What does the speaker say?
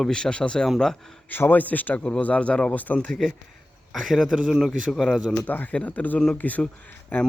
বিশ্বাস আছে আমরা সবাই চেষ্টা করব যার যার অবস্থান থেকে আখেরাতের জন্য কিছু করার জন্য। তো আখেরাতের জন্য কিছু।